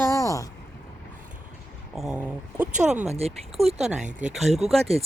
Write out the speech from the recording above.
꽃처럼 완전히 피고 있던 아이들의 결구가 되지.